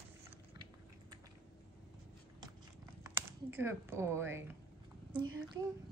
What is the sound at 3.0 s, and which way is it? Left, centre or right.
Speech, centre.